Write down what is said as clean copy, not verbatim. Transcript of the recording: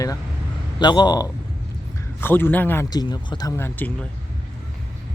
นะ แล้วก็ เขาอยู่หน้างานจริงครับเขาทำงานจริงด้วย